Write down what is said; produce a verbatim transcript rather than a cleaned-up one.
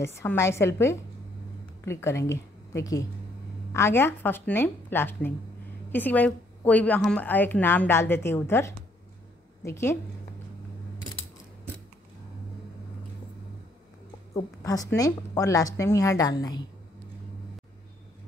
हम my self पे click करेंगे। देखिए आ गया first name last name. किसी भाई कोई भी हम एक नाम डाल देते हैं उधर। देखिए फर्स्ट नेम और लास्ट नेम यहाँ डालना है।